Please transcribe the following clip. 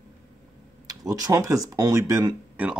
Well, Trump has only been in